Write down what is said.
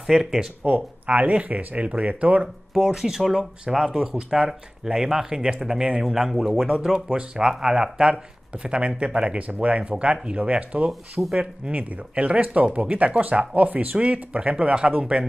Acerques o alejes el proyector, por sí solo se va a autoajustar la imagen, ya esté también en un ángulo o en otro, pues se va a adaptar perfectamente para que se pueda enfocar y lo veas todo súper nítido. El resto, poquita cosa. Office Suite, por ejemplo, me he bajado un